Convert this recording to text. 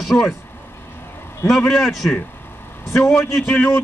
Щось? Навряд чи. Сьогодні ті люди.